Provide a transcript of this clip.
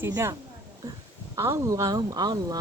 Allahım, Allah.